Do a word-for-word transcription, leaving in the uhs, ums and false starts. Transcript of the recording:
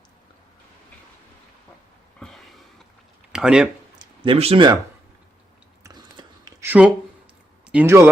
Hani demiştim ya, şu ince olan.